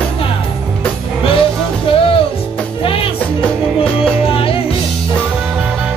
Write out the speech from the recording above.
Night. Barefoot girls dancing in the moonlight.